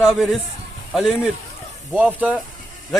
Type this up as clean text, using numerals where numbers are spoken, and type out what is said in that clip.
Beraberiz. Ali Emir, bu hafta.